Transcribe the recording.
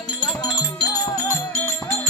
எல்லாம் காணுங்க.